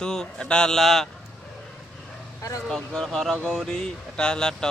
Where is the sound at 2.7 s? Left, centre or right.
Centre.